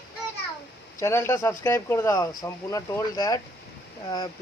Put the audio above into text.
চ্যানেলটা সাবস্ক্রাইব করে দাও। Sampurna told that.